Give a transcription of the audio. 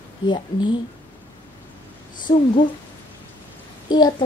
Yakni, sungguh Ia